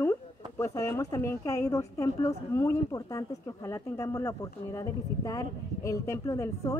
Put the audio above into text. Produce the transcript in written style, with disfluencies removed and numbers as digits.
Pues sabemos también que hay dos templos muy importantes que ojalá tengamos la oportunidad de visitar, el Templo del Sol.